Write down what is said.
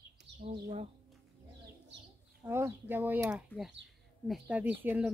Oh, wow. Oh, ya voy a, ya me está diciendo.